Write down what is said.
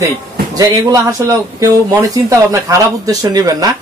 যে এগুলো আসলে কেউ মনে চিন্তা ভাবনা খারাপ উদ্দেশ্য নেবেন না।